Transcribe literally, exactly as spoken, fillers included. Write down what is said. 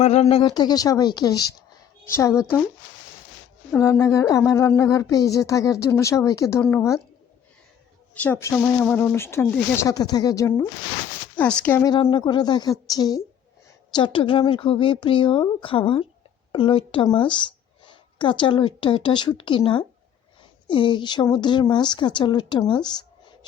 আমার রান্নাঘর থেকে সবাইকে স্বাগতম। রান্নাঘর আমার রান্নাঘর পেজে থাকার জন্য সবাইকে ধন্যবাদ, সব সময় আমার অনুষ্ঠান দেখে সাথে থাকার জন্য। আজকে আমি রান্না করে দেখাচ্ছি চট্টগ্রামের খুবই প্রিয় খাবার লইট্টা মাছ, কাঁচা লইট্টা। এটা শুটকি না, এই সমুদ্রের মাছ, কাঁচা লইট্টা মাছ।